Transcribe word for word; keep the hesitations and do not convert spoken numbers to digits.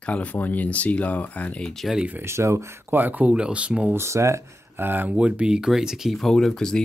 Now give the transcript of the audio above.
Californian sea lion, and a jellyfish. So quite a cool little small set. Um, would be great to keep hold of because these